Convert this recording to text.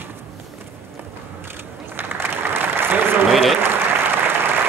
Made it.